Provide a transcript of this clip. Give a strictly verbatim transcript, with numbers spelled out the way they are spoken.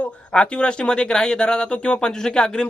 अतिवृष्टीमध्ये ग्राह्य धरला जातो किंवा पंचवीस टक्के अग्रिम.